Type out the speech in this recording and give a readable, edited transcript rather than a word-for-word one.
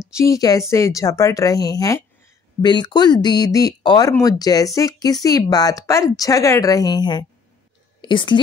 चीख ऐसे झपट रहे हैं, बिल्कुल दीदी और मुझ जैसे किसी बात पर झगड़ रहे हैं। इसलिए।